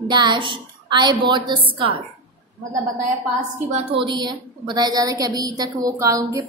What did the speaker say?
Dash I bought this car, मतलब बताया past की बात हो रही है, बताया जा रहा है कि अभी तक वो कार उनके।